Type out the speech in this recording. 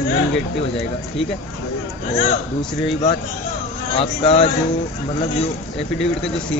Main gate पे हो जाएगा, ठीक है। और दूसरी रही बात, आपका जो मतलब जो एफिडेविट का जो।